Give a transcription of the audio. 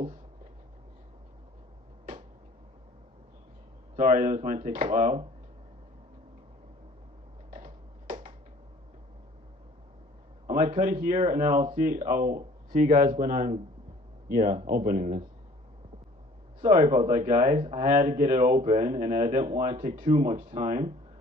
Sorry, this might take a while. I might cut it here, and then I'll see you guys when I'm, opening this. Sorry about that, guys. I had to get it open, and I didn't want to take too much time.